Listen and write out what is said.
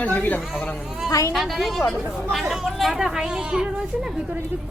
Heavy লাগবে সাদা রঙের। হাইনেক দিয়ে বড় সাদা হাইনেকগুলো রয়েছে না, ভিতরে যদি।